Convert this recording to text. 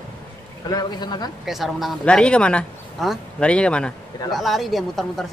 Kalau nggak pakai sarung tangan? Pakai sarung tangan. Larinya ke mana? Hah? Larinya ke mana? Nggak lari, dia mutar-mutar.